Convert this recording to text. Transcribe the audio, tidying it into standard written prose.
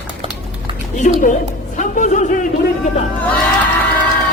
이 정도 3번 선수의 노래 듣겠다.